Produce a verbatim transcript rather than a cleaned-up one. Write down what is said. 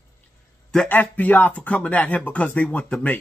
The F B I for coming at him because they want the mace.